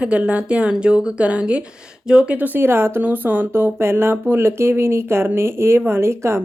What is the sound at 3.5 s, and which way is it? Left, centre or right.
Speech, right.